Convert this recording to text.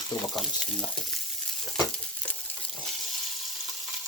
Dur bakalım, bismillah.